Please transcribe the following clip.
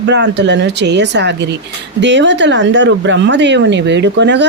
భ్రాంతులను చేయసాగిరి. దేవతలందరూ బ్రహ్మదేవుని వేడుకొనగా.